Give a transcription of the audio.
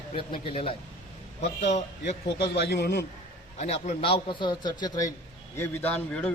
प्रयत्न केलेला आहे. फक्त एक फोकसबाजी म्हणून आणि आपलं नाव कसं चर्चेत राहील हे विधान वेळोवेळी.